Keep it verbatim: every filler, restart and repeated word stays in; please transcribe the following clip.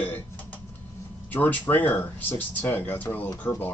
George Springer, six to ten. Got thrown a little curveball.